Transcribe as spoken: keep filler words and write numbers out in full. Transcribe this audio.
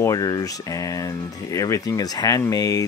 Orders, and everything is handmade.